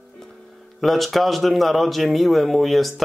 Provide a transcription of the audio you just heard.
Lecz każdym narodzie miły mu jest.